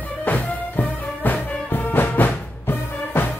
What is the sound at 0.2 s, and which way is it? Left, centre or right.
Music, left.